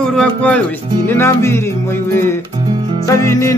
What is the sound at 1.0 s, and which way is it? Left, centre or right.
Music, centre.